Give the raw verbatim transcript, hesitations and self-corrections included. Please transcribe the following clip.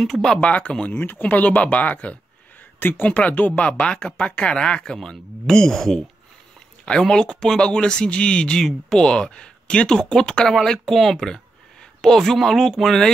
Muito babaca, mano. Muito comprador babaca. Tem comprador babaca pra caraca, mano. Burro. Aí o maluco põe um bagulho assim de, de pô, quinhentos conto, o cara vai lá e compra. Pô, viu o maluco, mano, né?